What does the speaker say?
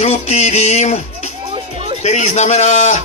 Žlutý dým, který znamená,